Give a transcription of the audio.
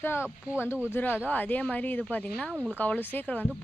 பூ வந்து உதிராதோ அதே மாதிரி இது பார்த்திங்கன்னா உங்களுக்கு அவ்வளோ சீக்கிரம் வந்து.